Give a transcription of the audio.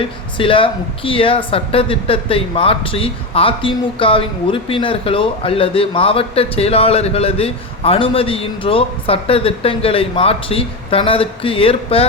சில முக்கிய சட்டத்திட்டத்தை மாற்றி அதிமுகவின் உறுப்பினர்களோ அல்லது மாவட்ட செயலாளர்களது அனுமதியின்றோ சட்டத்திட்டங்களை மாற்றி தனக்கு ஏற்ப.